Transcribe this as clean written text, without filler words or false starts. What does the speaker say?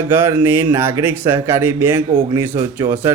નગરની નાગરિક સહકારી બેંક 1964.